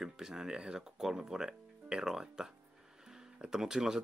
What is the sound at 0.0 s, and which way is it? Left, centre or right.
Speech, centre.